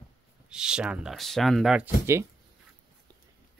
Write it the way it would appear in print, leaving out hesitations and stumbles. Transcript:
शानदार शानदार चीज़ें।